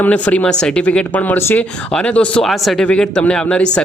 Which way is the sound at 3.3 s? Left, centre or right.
Left.